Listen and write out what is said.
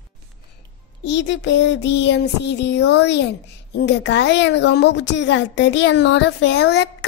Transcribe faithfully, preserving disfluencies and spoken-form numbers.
இது பேர் டிஎம்சி டிலோரியன். இந்த கார் எனக்கு ரொம்ப பிடிச்சிருக்கு. அடுத்தது என்னோட ஃபேவரட்.